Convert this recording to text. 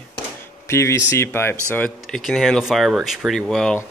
PVC pipe, so it can handle fireworks pretty well.